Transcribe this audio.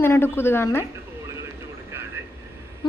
നിന്നോട്ട് കുതു കാണണേ.